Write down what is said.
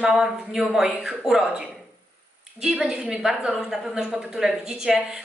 W dniu moich urodzin. Dziś będzie filmik bardzo luźny, na pewno już po tytule widzicie.